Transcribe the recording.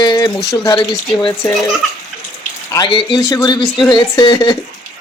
মুষলধারে বৃষ্টি হয়েছে, আগে ইলশেগুড়ি বৃষ্টি হয়েছে।